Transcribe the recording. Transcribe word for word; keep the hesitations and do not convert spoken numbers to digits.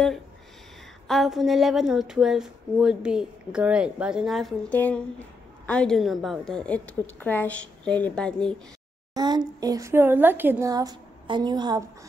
iPhone eleven or twelve would be great, but an iPhone ten, I don't know about that. It could crash really badly. And if you're lucky enough and you have